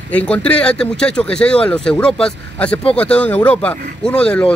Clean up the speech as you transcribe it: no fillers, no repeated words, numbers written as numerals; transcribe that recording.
Encontré a este muchacho que se ha ido a los Europas, hace poco ha estado en Europa, uno de los